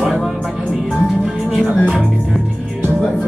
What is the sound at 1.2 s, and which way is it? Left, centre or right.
Speech, centre.